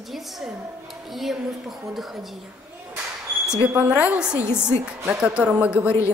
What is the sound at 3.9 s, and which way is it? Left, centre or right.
A man's voice, centre.